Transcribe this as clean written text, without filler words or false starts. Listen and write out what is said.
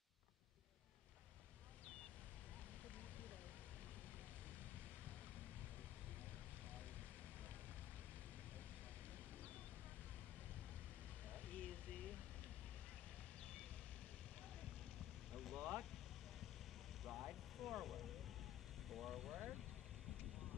Easy. A look. Ride forward. Forward.